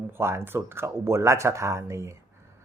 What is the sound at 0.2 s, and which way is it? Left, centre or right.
Speech, right.